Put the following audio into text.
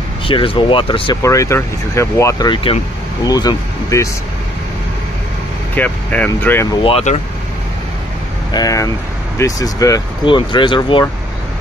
Here is the water separator. If you have water, you can loosen this cap and drain the water. And this is the coolant reservoir.